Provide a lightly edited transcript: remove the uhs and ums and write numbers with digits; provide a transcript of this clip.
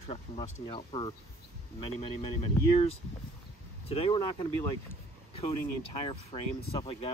Truck from rusting out for many, many, many, many years. Today we're not going to be like coating the entire frame and stuff like that.